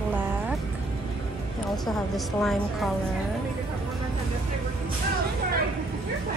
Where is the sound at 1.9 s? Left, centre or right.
Centre.